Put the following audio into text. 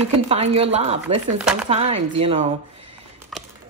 You can find your love. Listen, sometimes, you know,